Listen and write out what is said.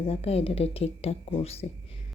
জায়গা এটারে ঠিকঠাক করছি।